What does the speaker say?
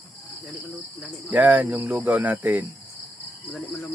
Yan, yung lugaw natin. Dali.